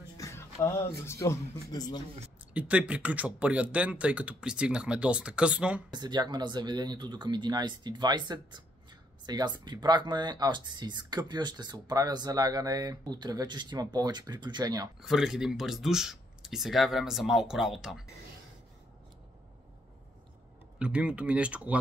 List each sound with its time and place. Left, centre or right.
0.2 s speech: centre
2.5 s speech: centre
5.9 s speech: centre
15.0 s speech: centre
20.8 s speech: centre